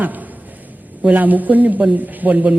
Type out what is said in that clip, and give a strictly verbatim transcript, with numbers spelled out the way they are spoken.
เวลามุกขึ้นบนบนบน